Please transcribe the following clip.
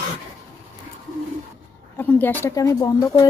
এখন গ্যাসটাকে আমি বন্ধ করে।